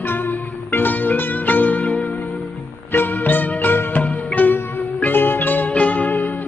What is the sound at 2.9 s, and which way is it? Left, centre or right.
Music, left.